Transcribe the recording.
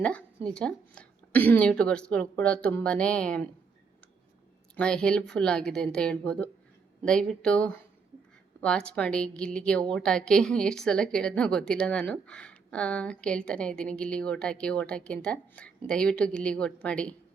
ನಿಜ ಯೂಟ್ಯೂಬರ್ಸ್ಗಳು ಕೂಡ ತುಂಬಾ ಹೆಲ್ಪ್ಫುಲ್ ಆಗಿದೆ ಅಂತ ಹೇಳ್ಬೋದು. ದಯವಿಟ್ಟು ವಾಚ್ ಮಾಡಿ, ಗಿಲ್ಲಿಗೆ ಓಟ್ ಹಾಕಿ. ಎಷ್ಟು ಸಲ ಕೇಳಿದ್ನೋ ಗೊತ್ತಿಲ್ಲ, ನಾನು ಕೇಳ್ತಾನೆ ಇದ್ದೀನಿ ಗಿಲ್ಲಿಗೆ ಓಟ್ ಹಾಕಿ, ಓಟ್ ಹಾಕಿ ಅಂತ. ದಯವಿಟ್ಟು ಗಿಲ್ಲಿಗೆ ಓಟ್ ಮಾಡಿ.